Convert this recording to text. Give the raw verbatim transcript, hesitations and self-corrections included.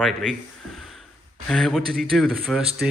Rightly. Uh, what did he do the first day?